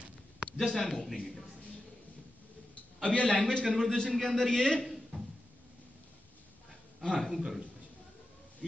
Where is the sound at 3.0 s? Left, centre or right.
Left.